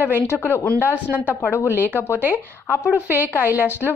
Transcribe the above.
వెంట్రుకలు ఉండాల్సినంత పొడవు లేకపోతే అప్పుడు ఫేక్ ఐలాష్లు.